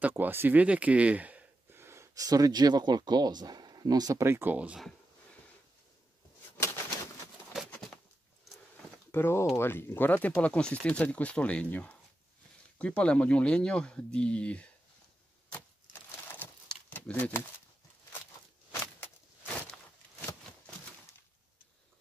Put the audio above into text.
Qua si vede che sorreggeva qualcosa, non saprei cosa. Però è lì, guardate un po' la consistenza di questo legno. Qui parliamo di un legno di, vedete?